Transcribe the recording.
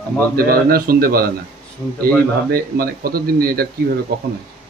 বলতে পারে না, শুনতে পারে না। শুনতে পারে না। এইভাবে মানে কতদিন এটা কিভাবে কখন হয়েছে?